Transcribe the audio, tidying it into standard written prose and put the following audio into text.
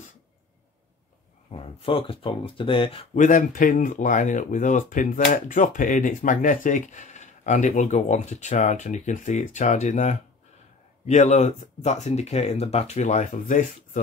Focus problems today. With them pins lining up with those pins there, drop it in, it's magnetic, and it will go on to charge, and you can see it's charging now. Yellow, that's indicating the battery life of this. So